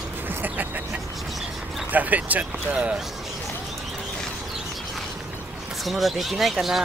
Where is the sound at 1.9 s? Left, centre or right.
Right.